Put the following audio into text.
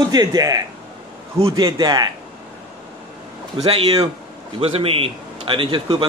Who did that? Who did that? Was that you? It wasn't me. I didn't just poop on.